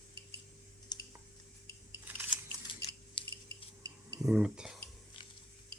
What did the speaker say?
От.